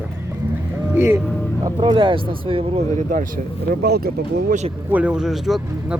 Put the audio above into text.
И отправляюсь на своем ровере дальше. Рыбалка, поплавочек. Коля уже ждет на.